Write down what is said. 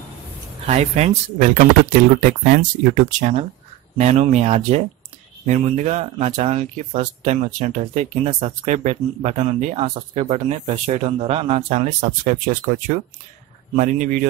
Hi friends, welcome to Telugu Tech Fans YouTube channel. నేను మీ RJ. మీరు ముందుగా నా ఛానల్కి ఫస్ట్ టైం వచ్చినట్టయితే కింద సబ్స్క్రైబ్ బటన్ ఉంది. ఆ సబ్స్క్రైబ్ బటన్ని ప్రెస్ చేయడం ద్వారా నా ఛానల్ని సబ్స్క్రైబ్ చేసుకోవచ్చు. మరిన్ని వీడియో.